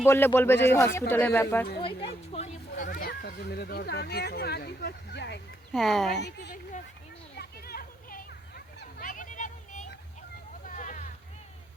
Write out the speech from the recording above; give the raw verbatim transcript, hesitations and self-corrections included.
বললে বলবে যে ওই হসপিটালের ব্যাপার। হ্যাঁ।